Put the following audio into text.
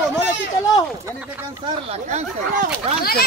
No le quite el ojo. Tiene que cansarla, cánsela, cánsela.